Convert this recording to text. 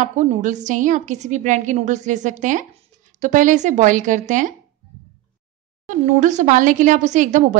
आपको नूडल्स चाहिए, आप किसी भी ब्रांड की नूडल्स ले सकते हैं। तो पहले इसे बॉईल करते हैं। तो नूडल्स उबालने के लिए आप उसे एकदम उबल।